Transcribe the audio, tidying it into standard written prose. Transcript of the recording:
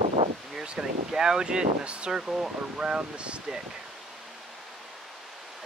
And you're just going to gouge it in a circle around the stick.